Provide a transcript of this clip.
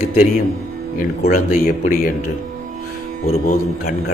தெரியும் என் குழந்தை எப்படி என்று. ஒருபோதும் கண்கள்.